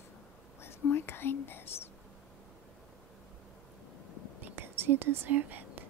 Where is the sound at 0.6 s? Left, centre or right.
Left.